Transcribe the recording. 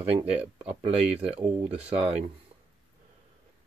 I believe they're all the same.